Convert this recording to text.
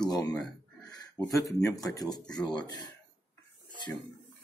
Главное. Вот это мне бы хотелось пожелать всем.